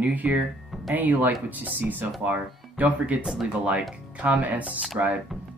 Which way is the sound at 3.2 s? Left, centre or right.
Centre.